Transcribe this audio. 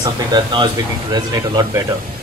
Something that now is beginning to resonate a lot better.